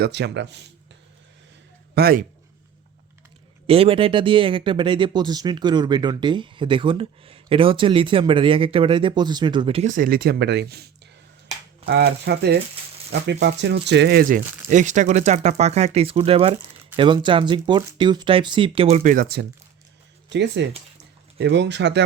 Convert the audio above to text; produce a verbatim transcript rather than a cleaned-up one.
যাচ্ছি আমরা। ভাই, এই ব্যাটারিটা দিয়ে এক একটা ব্যাটারি দিয়ে পঁচিশ মিনিট করে উঠবে ড্রোনটি। দেখুন, এটা হচ্ছে লিথিয়াম ব্যাটারি, এক একটা ব্যাটারি দিয়ে পঁচিশ মিনিট উঠবে, ঠিক আছে? Lithium battery. আর সাথে আপনি পাচ্ছেন হচ্ছে এই যে এক্সট্রা করে চারটা পাখা, একটা স্ক্রুড্রাইভার এবং charging port, tube type C cable পেয়ে যাচ্ছেন, ঠিক আছে? এবং সাথে।